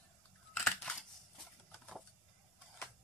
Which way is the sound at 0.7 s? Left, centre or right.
Centre.